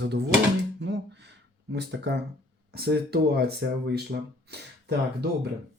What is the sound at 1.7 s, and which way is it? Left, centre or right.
Speech, right.